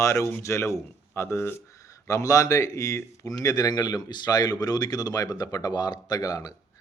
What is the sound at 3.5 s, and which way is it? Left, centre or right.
A man's voice, left.